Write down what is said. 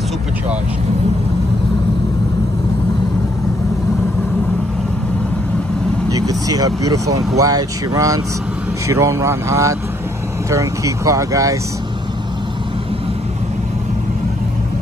Supercharged. You can see how beautiful and quiet she runs. She don't run hot. Turnkey car, guys.